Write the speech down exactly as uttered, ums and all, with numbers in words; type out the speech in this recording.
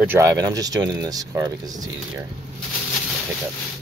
We're driving. I'm just doing it in this car because it's easier to pick up.